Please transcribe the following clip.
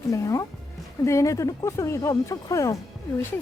네요. 근데 얘네들은 꽃송이가 엄청 커요. 여기.